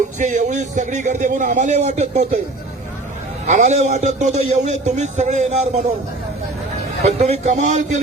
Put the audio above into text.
तुमची एवढी सगळी गर्दी म्हणून आम्हाला वाटत नव्हतं, आम्हाला वाटत नव्हतं एवढे तुम्हीच सगळे येणार म्हणून, पण तुम्ही कमाल केली.